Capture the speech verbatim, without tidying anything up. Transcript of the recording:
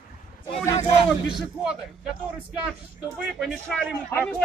У любого пешехода, который скажет, что вы помешали ему проходу.